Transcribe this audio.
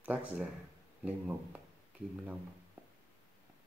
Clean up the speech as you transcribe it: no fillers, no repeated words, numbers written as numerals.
Tác giả Linh Mục Kim Long.